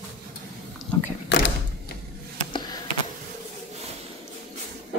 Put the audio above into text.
Okay.